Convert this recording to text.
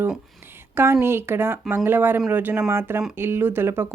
కానీ ఇక్కడ మంగళవారం రోజున మాత్రం ఇల్లు దులపకూడదు.